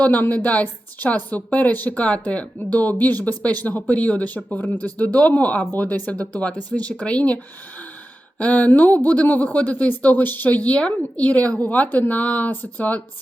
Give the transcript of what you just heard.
Нам не дасть часу перечекати до більш безпечного періоду, щоб повернутися додому або десь адаптуватись в іншій країні. Ну, будемо виходити з того, що є, і реагувати на ситуацію.